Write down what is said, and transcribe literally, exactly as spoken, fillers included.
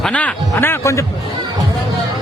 అన్నా అన్నా కొంచెం.